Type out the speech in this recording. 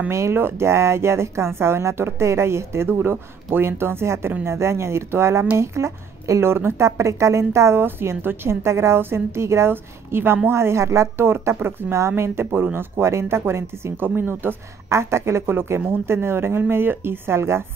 Caramelo ya haya descansado en la tortera y esté duro, voy entonces a terminar de añadir toda la mezcla. El horno está precalentado a 180 grados centígrados y vamos a dejar la torta aproximadamente por unos 40 a 45 minutos hasta que le coloquemos un tenedor en el medio y salga.